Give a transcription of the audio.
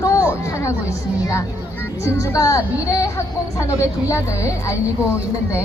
향하고 있습니다. 진주가 미래 항공산업의 도약을 알리고 있는데.